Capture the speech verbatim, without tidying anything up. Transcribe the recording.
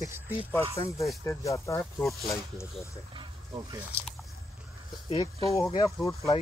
Sixty percent wastage जाता है fruit fly की वजह से। ओके। तो एक तो वो हो गया फ्रूट फ्लाई।